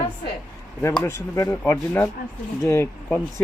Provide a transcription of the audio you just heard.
Revolution ব্র্যান্ডের original যে conceal.